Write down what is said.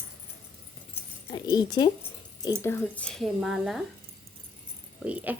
আর এই যে এইটা হচ্ছে মালা, ওই এক।